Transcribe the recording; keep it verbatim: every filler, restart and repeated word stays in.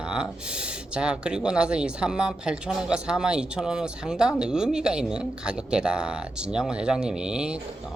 자, 그리고 나서 이 삼만 팔천 원과 사만 이천 원은 상당한 의미가 있는 가격대다. 진양훈 회장님이.